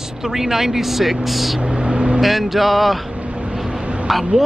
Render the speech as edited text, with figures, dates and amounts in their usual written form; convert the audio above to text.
396, and I